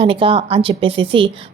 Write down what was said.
అని చెప్పేసేసి.